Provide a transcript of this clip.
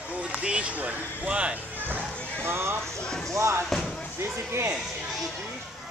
Go this way. One. Up, one. This again. You this.